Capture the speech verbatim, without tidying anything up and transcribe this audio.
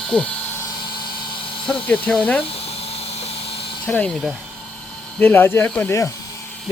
고 새롭게 태어난 차량입니다. 내일 낮에 할 건데요.